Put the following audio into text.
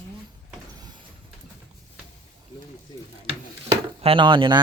ลุงซื้อหาเงิน ไผนอนอยู่นะ